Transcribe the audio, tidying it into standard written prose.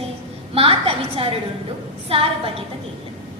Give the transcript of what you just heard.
ಮಾತ ವಿಚಾರಡುಂಡು ಸಾರ ಬಗೆತ ತಿರ್ಲ್.